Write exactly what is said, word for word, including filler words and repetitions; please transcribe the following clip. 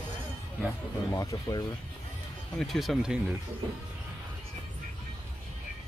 No, no matcha flavor. Only two seventeen, dude.